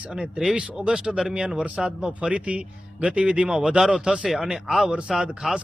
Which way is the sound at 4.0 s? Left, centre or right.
Right.